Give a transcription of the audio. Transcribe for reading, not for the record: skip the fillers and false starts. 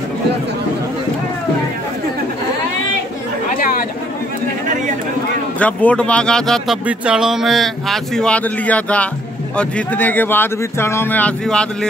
जब वोट मांगा था तब भी चरणों में आशीर्वाद लिया था और जीतने के बाद भी चरणों में आशीर्वाद ले।